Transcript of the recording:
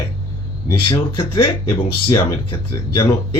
নিশেহর ক্ষেত্রে এবং সিয়ামের ক্ষেত্রে, যেন।